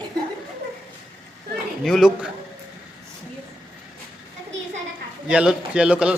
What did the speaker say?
New look, yellow yellow colour.